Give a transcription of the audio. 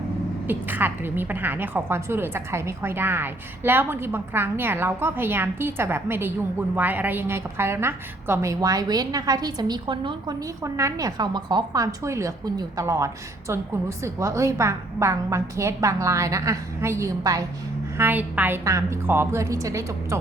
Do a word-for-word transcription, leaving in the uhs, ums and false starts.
ติดขัดหรือมีปัญหาเนี่ยขอความช่วยเหลือจากใครไม่ค่อยได้ แล้วบางทีบางครั้งเนี่ยเราก็พยายามที่จะแบบไม่ได้ยุ่งวุ่นวายอะไรยังไงกับใครแล้วนะ ก็ไม่วายเว้นนะคะ ที่จะมีคนนู้นคนนี้คนนั้นเนี่ยเข้ามาขอความช่วยเหลือคุณอยู่ตลอด จนคุณรู้สึกว่าเอ้ยบางบางบางเคสบางรายนะอะให้ยืมไปให้ไปตามที่ขอเพื่อที่จะได้จบจบ